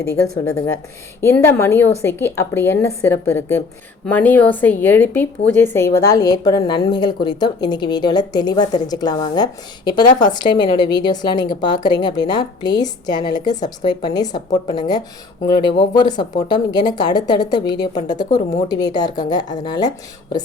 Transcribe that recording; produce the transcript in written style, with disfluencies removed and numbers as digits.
விதிகள் சொல்லுதுங்க. இந்த மணியோசைக்கு அப்படி என்ன சிறப்பு இருக்குது? மணியோசை எழுப்பி பூஜை செய்வதால் ஏற்படும் நன்மைகள் குறித்தும் இன்றைக்கி வீடியோவில் தெளிவாக தெரிஞ்சுக்கலாம் வாங்க. இப்போ தான் ஃபஸ்ட் டைம் என்னோடய வீடியோஸ்லாம் நீங்கள் பார்க்குறீங்க அப்படின்னா ப்ளீஸ் சேனலுக்கு சப்ஸ்கிரைப் பண்ணி சப்போர்ட் பண்ணுங்கள். உங்களுடைய ஒவ்வொரு சப்போர்ட்டும் எனக்கு அடுத்தடுத்த வீடியோ பண்ணுறதுக்கு ஒரு மோட்டிவேட்டாக இருக்குங்க. அதனால் ஒரு